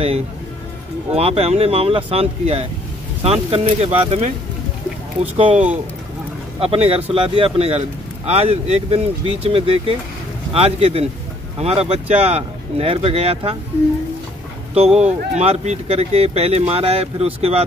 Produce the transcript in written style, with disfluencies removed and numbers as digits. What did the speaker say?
वहाँ पे हमने मामला शांत किया है। शांत करने के बाद में उसको अपने घर सुला दिया, अपने घर। आज एक दिन बीच में दे के आज के दिन हमारा बच्चा नहर पे गया था, तो वो मारपीट करके पहले मारा है, फिर उसके बाद।